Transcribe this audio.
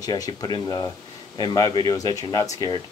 You actually put in my videos that you're not scared.